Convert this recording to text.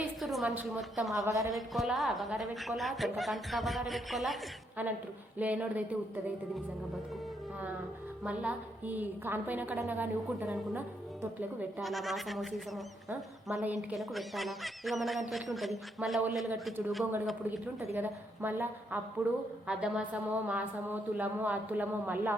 ఇస్తుర్రు మనుషులు మొత్తం. అవ్వగార పెట్టుకోవాలా, అవ్వగార పెట్టుకోవాలా, తొలక కానుక అవ్వగార పెట్టుకోవాలా అని అంటారు. లేనోడిదైతే ఉత్తదవుతుంది నిజంగా బతుకు. మళ్ళా ఈ కానిపోయిన కడన్నా కానీ ఊకుంటారు అనుకున్నా తొట్లకు పెట్టాలా, మాసమో సీసమో, మళ్ళీ ఇంటికెలకు పెట్టాలా. ఇక మన దాంట్లో ఎట్లుంటుంది, మళ్ళీ ఒల్లెలు కట్టించుడు గొంగడు కప్పుడు ఇట్లుంటుంది కదా. మళ్ళీ అప్పుడు అర్ధమాసమో మాసమో తులమో అతులమో మళ్ళీ.